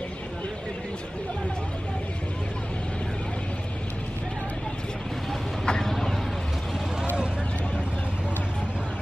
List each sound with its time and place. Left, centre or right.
5.7 s vehicle: centre